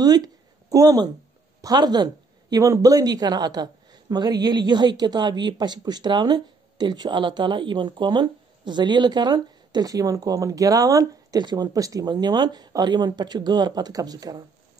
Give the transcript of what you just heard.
سۭتۍ قومن، فردن یِمن بُلندی کران عطا۔ مگر ییٚلہِ یِہے کِتاب یی پسہِ پُش تراونہٕ، تیٚلہِ چھُ اللہ تعالیٰ یِمن قومن ذلیل کران، تیٚلہِ چھُ یِمن قومن گِراوان، تیٚلہِ چھُ یِمن پستی منٛز نِوان اور یِمن پٮ۪ٹھ چھُ غٲر پتہٕ قبضہٕ کران۔